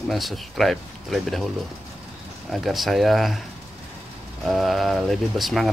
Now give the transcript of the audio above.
Subscribe terlebih dahulu agar saya lebih bersemangat.